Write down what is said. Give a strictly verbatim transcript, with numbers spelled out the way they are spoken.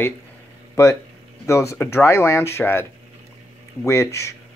But those dry land shed, which